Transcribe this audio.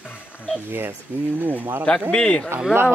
Yes, ni nu mara. Takbir. Allahu.